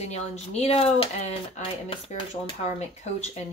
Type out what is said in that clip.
Danielle Ingenito, and I am a spiritual empowerment coach and